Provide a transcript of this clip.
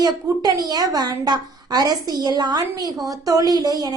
கூட்டணிய வேண்டாம். அரசியல், ஆன்மீகம், தொழில் என.